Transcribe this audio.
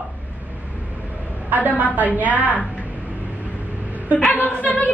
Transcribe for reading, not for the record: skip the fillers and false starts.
Ada matanya. Gak lagi.